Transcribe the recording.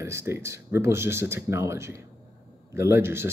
States. Ripple is just a technology. The ledger.